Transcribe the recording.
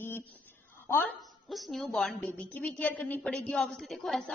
और उस new born baby की भी केयर करनी पड़ेगी। ऑब्वियसली देखो ऐसा।